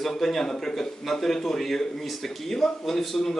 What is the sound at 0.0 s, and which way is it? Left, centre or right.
A man's voice, centre.